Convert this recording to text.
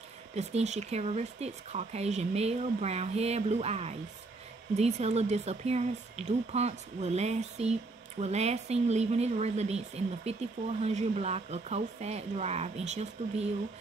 Distinction characteristics: Caucasian male, brown hair, blue eyes. Detail of disappearance: DuPont was last seen leaving his residence in the 5400 block of Colfax Drive in Chesterfield.